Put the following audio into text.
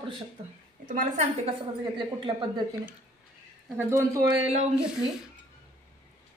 वापरू शकतो. मी तुम्हाला सांगते कसं कसं घेतले, कुठल्या पद्धतीने. आता 2 तोळे लावून घेतली.